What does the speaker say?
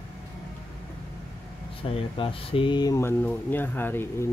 Saya kasih menunya hari ini.